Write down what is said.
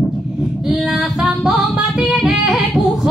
La zambomba tiene.